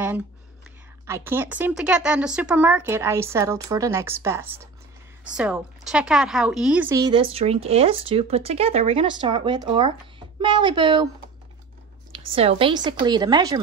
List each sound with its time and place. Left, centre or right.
1.0 s a woman's voice: centre
12.4 s speech: centre